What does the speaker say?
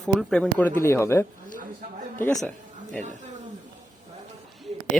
Full payment করে দিলেই হবে, ঠিক আছে? এই যে। এই।